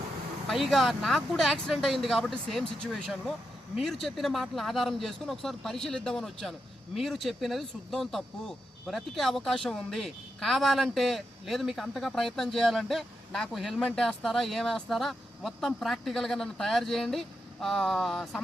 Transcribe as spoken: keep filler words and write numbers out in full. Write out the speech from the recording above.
పైగా నాకు కూడా యాక్సిడెంట్ అయింది కాబట్టి సేమ్ సిచ్యువేషన్లో మీరు చెప్పిన మాటలను ఆధారం చేసుకుని ఒకసారి పరిశీలిద్దామని వచ్చాను. మీరు చెప్పినది శుద్ధం తప్పు, బ్రతికే అవకాశం ఉంది. కావాలంటే లేదు మీకు అంతగా ప్రయత్నం చేయాలంటే నాకు హెల్మెట్ వేస్తారా ఏం వేస్తారా మొత్తం ప్రాక్టికల్గా నన్ను తయారు చేయండి. ఆ,